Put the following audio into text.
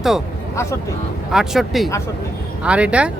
তো 68। 68। আর এটা?